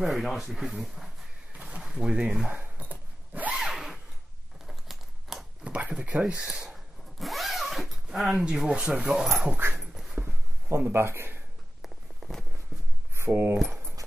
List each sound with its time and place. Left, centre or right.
0.0 s speech: centre
1.8 s a sound: centre
3.5 s a sound: centre
4.6 s typing: centre
5.6 s a sound: right
6.0 s speech: centre
7.2 s zipper: centre
8.6 s speech: centre
9.8 s dog: centre
10.1 s a sound: right
10.9 s speech: right
11.8 s walk: centre
13.1 s speech: right